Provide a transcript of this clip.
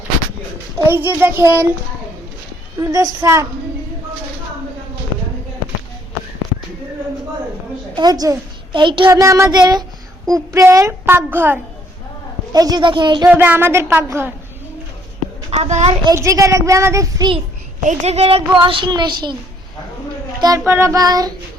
এই যে দেখেন আমাদের ছাদ। এই যে এইটা হবে আমাদের উপরের পাকঘর। এই যে দেখেন, এইটা হবে আমাদের পাকঘর। আবার এই জায়গায় রাখবে আমাদের ফ্রিজ, এই জায়গায় রাখবো ওয়াশিং মেশিন। তারপর আবার।